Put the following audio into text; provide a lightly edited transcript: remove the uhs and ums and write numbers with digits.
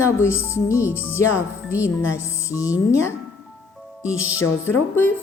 Навесні взяв він насіння і що зробив?